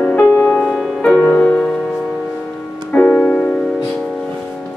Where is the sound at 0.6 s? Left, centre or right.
Centre.